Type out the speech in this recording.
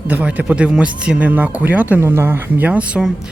Давайте подивимось ціни на курятину, на м'ясо.